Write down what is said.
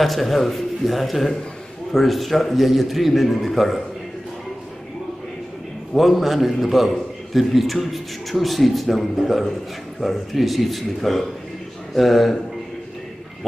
Had to have, you had to, for a start, you had three men in the curragh. One man in the bow. There'd be two seats now in the curragh, three seats in the curragh.